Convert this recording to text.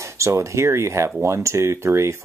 So here you have 1, 2, 3,